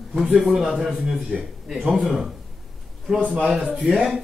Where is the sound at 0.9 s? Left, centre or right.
Centre.